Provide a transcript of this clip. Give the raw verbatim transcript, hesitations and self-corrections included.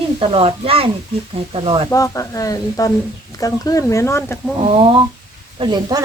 ตลอดยายนี่พลิกให้ตลอด บอกอ่าตอนกลางคืนแม่นอนจักโมง อ๋อเพิ่นเล่นโทร